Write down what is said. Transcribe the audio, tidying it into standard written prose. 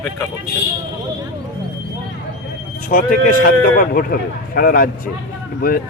অপেক্ষা করছেন। 6 থেকে 7 দফা ভোট হবে সারা রাজ্যে।